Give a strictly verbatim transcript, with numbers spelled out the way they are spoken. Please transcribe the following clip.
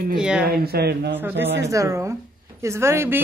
Yeah. Inside now. So this is the room. It's very big.